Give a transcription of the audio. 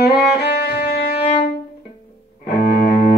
(no speech)